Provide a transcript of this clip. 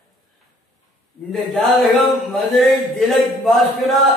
இந்த ஜாதகம் மதுரை திலக் பாஸ்கரா.